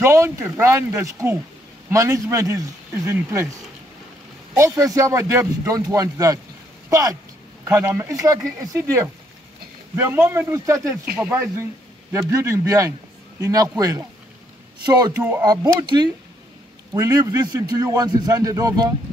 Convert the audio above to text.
Don't run the school. Management is in place. Office ya ba Debs don't want that. But it's like a CDF. The moment we started supervising the building behind, inakwela. So to abuti, we leave this into you once it's handed over.